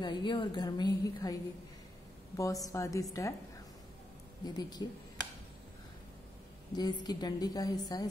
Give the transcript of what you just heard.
लगाइए और घर में ही खाइए, बहुत स्वादिष्ट है। ये देखिए, ये इसकी डंडी का हिस्सा है।